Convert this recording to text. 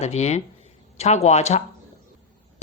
သဖြင့် ချကွာချ။